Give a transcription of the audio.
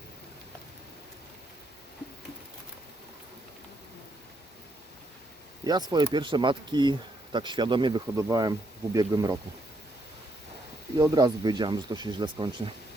Ja swoje pierwsze matki tak świadomie wyhodowałem w ubiegłym roku. I od razu wiedziałem, że to się źle skończy.